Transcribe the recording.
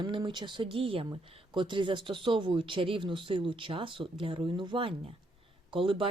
Часодіями, котрі застосовують чарівну силу часу для руйнування. Коли